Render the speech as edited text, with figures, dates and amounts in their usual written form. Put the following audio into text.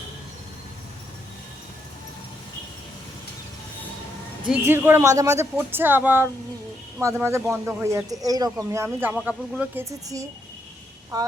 ঝিরঝির করে মাঝে মাঝে পড়ছে, আবার মাঝে মাঝে বন্ধ হয়ে যাচ্ছে, এইরকমই। আমি জামা কাপড়গুলো কেচেছি। আর।